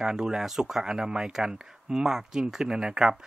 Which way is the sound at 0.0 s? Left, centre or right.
Centre.